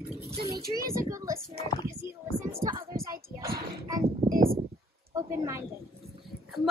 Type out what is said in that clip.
Dimitri is a good listener because he listens to others' ideas and is open-minded.